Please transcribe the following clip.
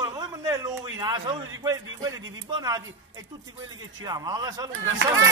Voi mandello vino, alla salute di quelli di Vibonati e tutti quelli che ci amano. Alla salute.